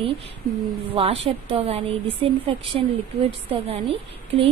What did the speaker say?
వాషర్తో కానీ డిస్ఇన్ఫెక్షన్ లిక్విడ్స్తో కానీ క్లీన్.